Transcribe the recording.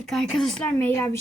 Arkadaşlar, Meyra bir